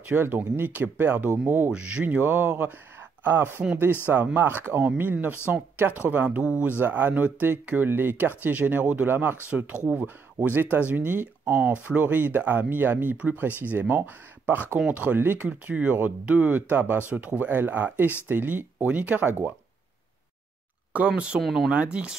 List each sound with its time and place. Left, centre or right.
0.0 s speech: right
21.1 s speech: centre
21.4 s speech: centre
21.6 s speech: centre